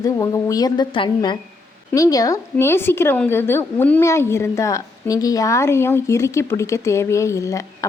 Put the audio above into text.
உங்கள் உயர்ந்த தன்மை. நீங்கள் நேசிக்கிறவங்க இது உண்மையாக இருந்தால் நீங்கள் யாரையும் இறுக்கி பிடிக்க தேவையே இல்லை.